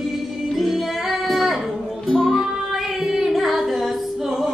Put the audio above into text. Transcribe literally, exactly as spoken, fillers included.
君への想い流そう。